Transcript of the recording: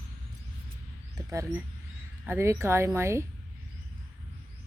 இது பாருங்கள், அதுவே காயமாகி.